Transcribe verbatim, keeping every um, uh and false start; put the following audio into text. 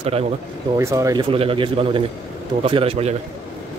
का टाइम होगा तो ये सारा एरिया फुल हो जाएगा, गेट्स भी बंद हो जाएंगे, तो काफ़ी ज़्यादा रश बढ़ जाएगा।